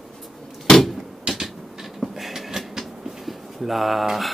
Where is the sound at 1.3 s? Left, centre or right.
Right.